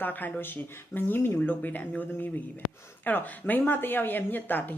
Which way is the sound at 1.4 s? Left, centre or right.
Left.